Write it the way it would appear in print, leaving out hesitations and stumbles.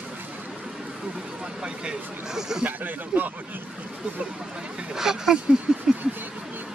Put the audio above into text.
ចាក់លេងឡង។